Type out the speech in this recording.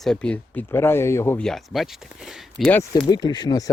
Підпирає його в'яз. Бачите? В'яз — це виключно.